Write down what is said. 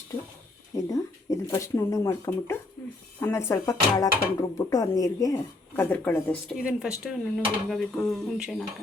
ಇಷ್ಟು ಇದು ಫಸ್ಟ್ ನುಣ್ಣಗೆ ಮಾಡ್ಕೊಂಬಿಟ್ಟು, ಆಮೇಲೆ ಸ್ವಲ್ಪ ಕಾಳು ಹಾಕೊಂಡು ರುಬ್ಬಿಟ್ಟು ಆ ನೀರಿಗೆ ಕದರ್ಕೊಳ್ಳೋದಷ್ಟೆ. ಇದನ್ನು ಫಸ್ಟು ನುಣ್ಣಗೆ ರುಬ್ಕೋಬೇಕು ಹುಣ್ಸೆಹಣ್ಣು ಹಾಕೊಂಡು.